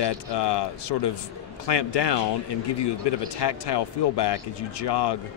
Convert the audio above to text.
That sort of clamp down and give you a bit of a tactile feel back as you jog.